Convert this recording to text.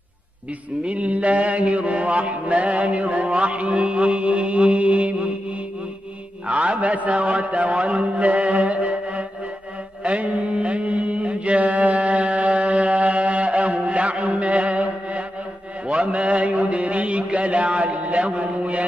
بسم الله الرحمن الرحيم. عبس وتولى أن جاءه الأعمى وما يدريك لعله.